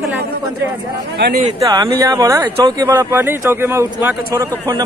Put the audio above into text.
अनि त हामी यहाँबाट चौकीबाट पनि चौकीमा उहाँको छोराको फोन।